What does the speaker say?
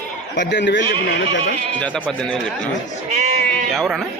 18,000 చెప్పినాను జత. జత 18,000 చెప్పిన. ఎవరన్నా?